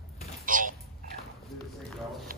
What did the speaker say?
Do the same go.